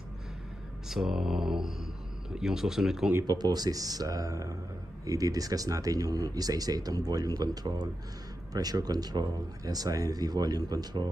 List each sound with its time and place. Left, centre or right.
0.8 s mantra: centre
3.3 s speech: right